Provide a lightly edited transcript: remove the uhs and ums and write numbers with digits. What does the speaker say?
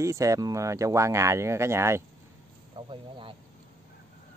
Xem cho qua ngày cả nhà ơi. Cậu Phi cả nhà.